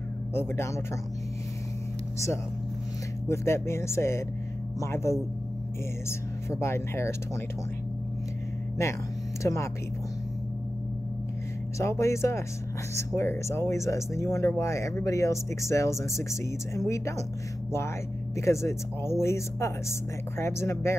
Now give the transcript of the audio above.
Over Donald Trump. So, with that being said, my vote is for Biden-Harris 2020. Now, to my people. It's always us. I swear, it's always us. Then you wonder why everybody else excels and succeeds and we don't. Why? Because it's always us, that crabs in a barrel.